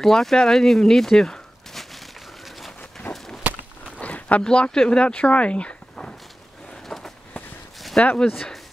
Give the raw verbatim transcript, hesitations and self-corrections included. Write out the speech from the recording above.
Block that, I didn't even need to. I blocked it without trying. That was